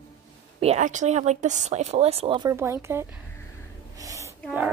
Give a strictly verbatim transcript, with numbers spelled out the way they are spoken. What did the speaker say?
We actually have like the Slayfulest lover blanket.